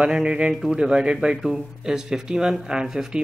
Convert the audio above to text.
102 divided by 2 is 51, and 50.